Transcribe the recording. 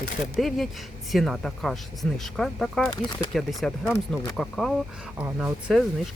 59, ціна така ж, знижка така, і 150 грам знову какао, а на оце знижка.